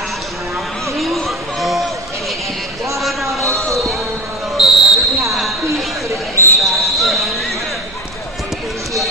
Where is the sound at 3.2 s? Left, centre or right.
Right.